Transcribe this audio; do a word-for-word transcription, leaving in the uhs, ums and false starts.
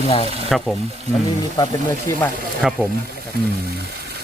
งาน ครับผม มันมีความเป็นมืออาชีพมาก ครับผม อืม